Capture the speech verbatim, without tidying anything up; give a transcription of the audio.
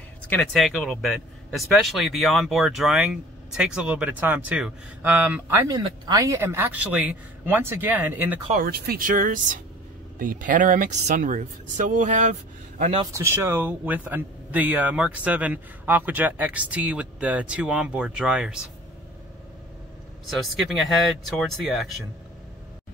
It's gonna take a little bit, especially the onboard drying takes a little bit of time too. Um, I'm in the, I am actually once again in the car which features the panoramic sunroof. So we'll have enough to show with the uh, Mark seven Aquajet X T with the two onboard dryers. So skipping ahead towards the action.